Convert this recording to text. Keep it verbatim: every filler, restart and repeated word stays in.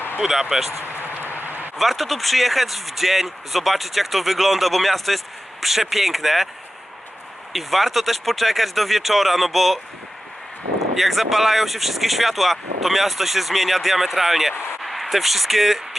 Budapeszt. Warto tu przyjechać w dzień, zobaczyć, jak to wygląda, bo miasto jest przepiękne. I warto też poczekać do wieczora, no bo jak zapalają się wszystkie światła, to miasto się zmienia diametralnie. Te wszystkie.